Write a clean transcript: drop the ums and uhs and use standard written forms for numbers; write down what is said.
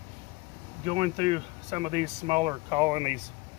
Going through some of these smaller colonies.